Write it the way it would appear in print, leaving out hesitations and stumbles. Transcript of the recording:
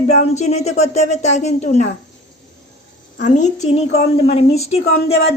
Brown চিনিতে করতে হবে তা কিন্তু না। আমি চিনি কম মানে মিষ্টি কম দেওয়ার।